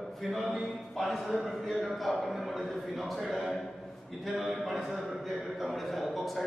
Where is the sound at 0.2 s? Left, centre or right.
Centre.